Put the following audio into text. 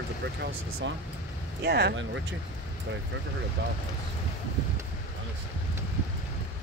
The Brick House, the song? Yeah. By Lionel Richie. But I've never heard of Dollhouse. Honestly.